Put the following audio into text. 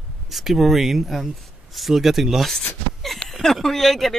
Skibbereen and still getting lost. We are getting